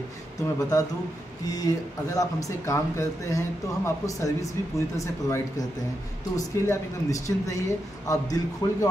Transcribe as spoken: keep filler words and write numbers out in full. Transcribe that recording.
तो मैं बता दूं कि अगर आप हमसे काम करते हैं तो हम आपको सर्विस भी पूरी तरह से प्रोवाइड करते हैं, तो उसके लिए आप एकदम निश्चिंत रहिए, आप दिल खोल के।